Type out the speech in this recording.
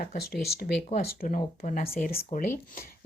ತಕ್ಕಷ್ಟು ಎಷ್ಟು ಬೇಕೋ ಅಷ್ಟೂ ಉಪ್ಪನ್ನು ಸೇರಿಸ್ಕೊಳ್ಳಿ.